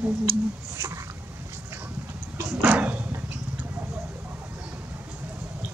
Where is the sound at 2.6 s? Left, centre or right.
Centre.